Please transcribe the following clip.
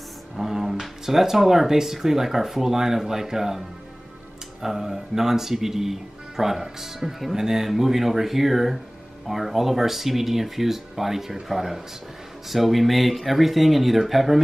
So that's all our basically like our full line of like non-CBD products. Okay. And then moving over here are all of our CBD infused body care products. So we make everything in either peppermint.